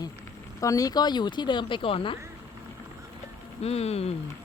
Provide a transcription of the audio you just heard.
ตอนนี้ก็อยู่ที่เดิมไปก่อนนะ